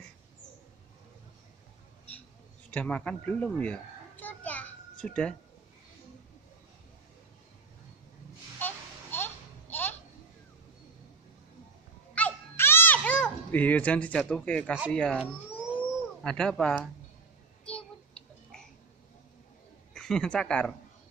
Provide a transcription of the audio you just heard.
Sudah makan belum ya? Sudah. Sudah. Aduh. Iya, jangan dijatuhke, kasihan. Ada apa? Cakar.